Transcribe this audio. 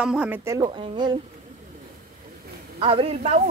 Vamos a meterlo en el abrir baúl.